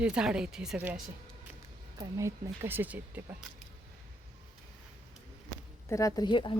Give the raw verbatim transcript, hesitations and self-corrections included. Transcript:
हे झाड आहेत हे सगळे असे, काय माहीत नाही कशाचे आहेत ते पण. तर रात्री हे.